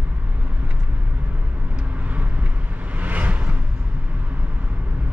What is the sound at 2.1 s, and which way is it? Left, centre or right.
Vehicle, right.